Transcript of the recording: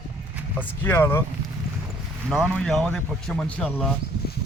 ಅಸ್ಕಿಯಾಳು. ನಾನು ಯಾವುದೇ ಪಕ್ಷ ಮನುಷ್ಯ ಅಲ್ಲ.